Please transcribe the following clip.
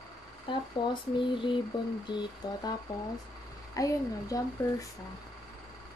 Tapos, may ribbon dito. Tapos, ayun na, jumper siya.